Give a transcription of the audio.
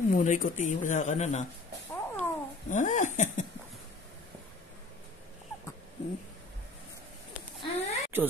Muna ikuti mo sa kanan ah. Oo. Ah.